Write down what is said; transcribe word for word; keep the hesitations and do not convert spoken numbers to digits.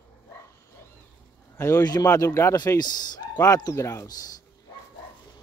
Aí hoje de madrugada fez quatro graus.